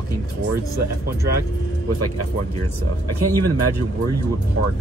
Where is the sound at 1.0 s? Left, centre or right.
Right.